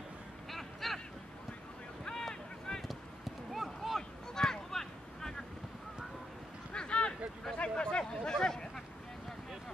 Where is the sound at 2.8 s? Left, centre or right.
Centre.